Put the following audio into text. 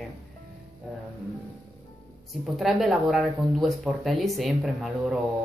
Si potrebbe lavorare con due sportelli sempre, ma loro